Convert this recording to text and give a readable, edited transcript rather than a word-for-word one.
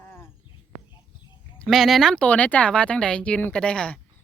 แม่แนะนำตัวนะจ้าว่าจังใดยืนก็ได้ค่ะ